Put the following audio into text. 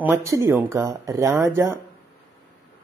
മച്ഛലിയോം കാ രാജ.